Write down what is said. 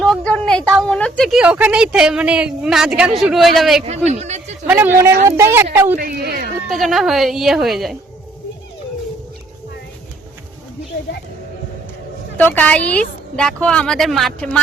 লোকজন নেই, তাও মনে হচ্ছে কি ওখানেই মানে নাচ গান শুরু হয়ে যাবে এক্ষুনি, মানে মনের মধ্যেই একটা উত্তেজনা হয়ে ইয়ে হয়ে যায়। তো গাইস দেখো আমাদের মাঠ।